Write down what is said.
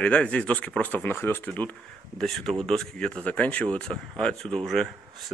Ряда здесь доски просто внахлёст идут, до сюда вот доски где-то заканчиваются, а отсюда уже